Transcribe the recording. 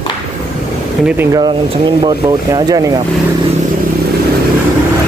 Ini tinggal ngencengin baut-bautnya aja nih ngap.